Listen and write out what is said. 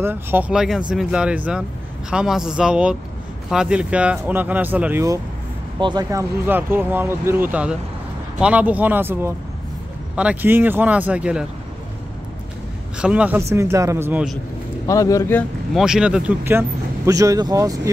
Xohlagan sementlaringizdan hammasi zavod, подделка, unaqa narsalar yo'q. Hozir akamiz o'zlari to'liq ma'lumot berib o'tadi. Mana bu xonasi bor. Mana keyingi xonasi akalar. Xilma-xil sementlarimiz mavjud. Mana bu yerga mashinada to'kkan, bu joyda hozir.